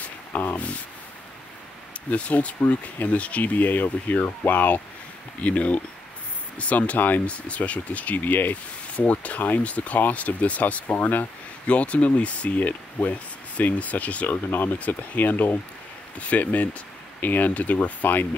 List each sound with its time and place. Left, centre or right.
0.3 s speech: left
2.0 s speech: left
8.9 s speech: left
11.6 s speech: left
14.3 s speech: left
17.2 s speech: left